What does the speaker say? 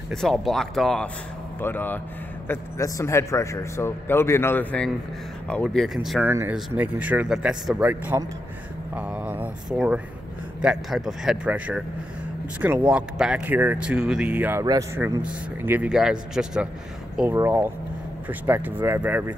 It's all blocked off, but that's some head pressure. So that would be another thing would be a concern, is making sure that that's the right pump for that type of head pressure. I'm just gonna walk back here to the restrooms and give you guys just a overall perspective of everything.